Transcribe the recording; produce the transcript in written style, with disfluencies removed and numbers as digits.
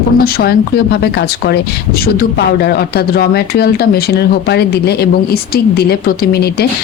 সম্পূর্ণ স্বয়ংক্রিয়ভাবে কাজ করে। শুধু পাউডার অর্থাৎ র ম্যাটেরিয়ালটা মেশিনের হোপারে দিলে এবং স্টিক দিলে প্রতি মিনিটে